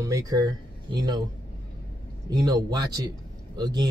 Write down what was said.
Make her, you know, watch it again.